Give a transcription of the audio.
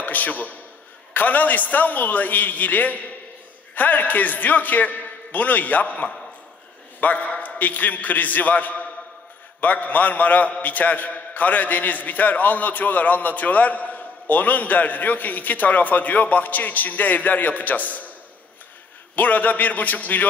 Bakışı bu. Kanal İstanbul'la ilgili herkes diyor ki bunu yapma. Bak iklim krizi var. Bak Marmara biter, Karadeniz biter, anlatıyorlar, anlatıyorlar. Onun derdi diyor ki iki tarafa diyor bahçe içinde evler yapacağız. Burada 1,5 milyon.